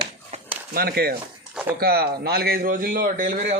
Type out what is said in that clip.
మనకి ఒక 4-5 రోజుల్లో డెలివరీ.